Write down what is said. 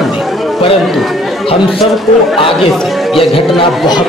परंतु हम सबको आगे से यह घटना बहुत।